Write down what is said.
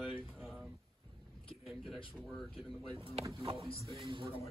Get in, get extra work, get in the weight room, do all these things, work on my